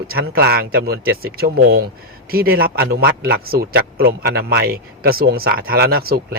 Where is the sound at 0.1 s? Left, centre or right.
Right.